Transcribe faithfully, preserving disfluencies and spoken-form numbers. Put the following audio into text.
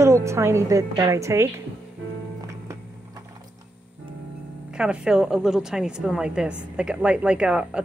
Little tiny bit that I take, kind of fill a little tiny spoon like this, like, like, like a, a